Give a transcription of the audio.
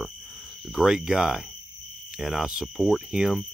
A great guy, and I support him.